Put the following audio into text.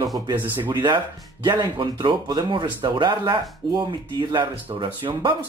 Copias de seguridad, ya la encontró, podemos restaurarla u omitir la restauración. Vamos.